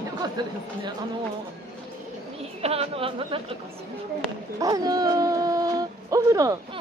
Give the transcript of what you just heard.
よかったですね。右側のなんかお風呂。